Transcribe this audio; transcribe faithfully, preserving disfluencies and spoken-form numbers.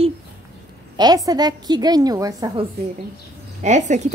Essa daqui ganhou, essa roseira. Essa aqui.